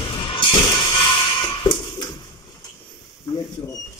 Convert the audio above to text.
یک.